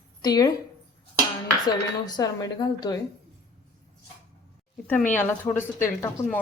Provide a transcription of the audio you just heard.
तीळ आणि चवीनुसार मीठ घालतोय. इथं मी याला थोडंसं तेल टाकून.